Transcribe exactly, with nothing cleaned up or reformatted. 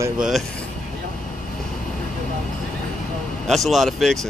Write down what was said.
But that's a lot of fixing.